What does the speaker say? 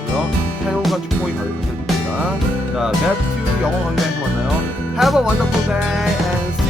사용과 축복이 가득하길 빕니다. 자, 매튜 영어 강좌에서 만나요. Have a wonderful day and see.